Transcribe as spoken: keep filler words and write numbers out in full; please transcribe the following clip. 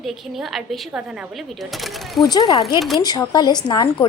দেখে নিও। আর বেশি কথা না বলে ভিডিওটা। পুজোর আগের দিন সকালে স্নান করে।